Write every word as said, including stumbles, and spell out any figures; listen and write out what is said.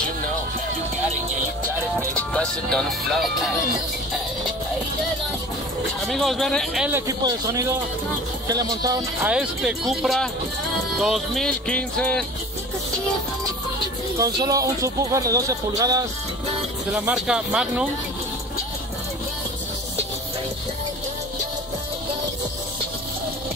You know, you got it, yeah, you got it, baby. Bust it on the floor. Amigos, vean el equipo de sonido que le montaron a este Cupra dos mil quince con solo un subwoofer de doce pulgadas de la marca Magnum.